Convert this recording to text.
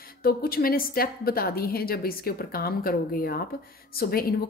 तो कुछ मैंने स्टेप बता दी हैं, जब इसके ऊपर काम करोगे आप सुबह इनको।